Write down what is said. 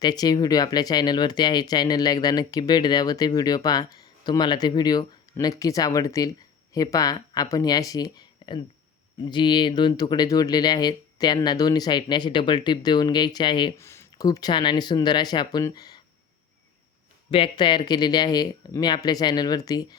त्याचे व्हिडिओ आपल्या चॅनलवरती आहे. चॅनलला एकदा नक्की भेट द्या व ते व्हिडिओ पहा, तुम्हाला ते व्हिडिओ नक्कीच आवडतील. हे पहा, आपण ही अशी जी दोन तुकडे जोडलेले आहेत त्यांना दोन्ही साईडने अशी डबल टिप देऊन घ्यायची आहे. खूप छान आणि सुंदर अशी आपण बॅग तयार केलेली आहे. मी आपल्या चॅनलवरती.